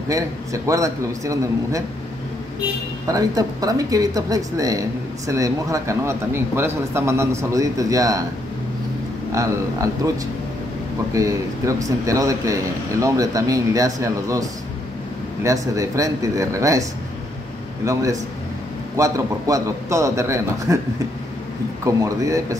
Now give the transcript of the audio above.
Mujer, ¿se acuerdan que lo vistieron de mujer? Para mí que Vitaflex se le moja la canoa también, por eso le está mandando saluditos ya al Truche, porque creo que se enteró de que el hombre también le hace a los dos, le hace de frente y de revés. El hombre es 4x4, todo terreno. Con mordida y pues.